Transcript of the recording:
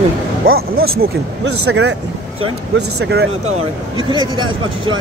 What? I'm not smoking. Where's the cigarette? Sorry? Where's the cigarette? No, don't worry. You can edit that as much as you like.